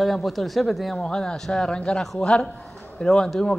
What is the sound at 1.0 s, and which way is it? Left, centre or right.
Speech, centre.